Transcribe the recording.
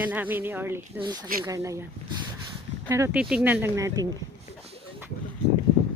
Namin ni Orly doon sa lugar na yan. Pero titignan lang natin.